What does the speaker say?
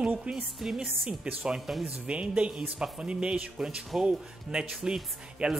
Lucro em streaming sim, pessoal. Então eles vendem isso para Funimation, Crunchyroll, Netflix, e elas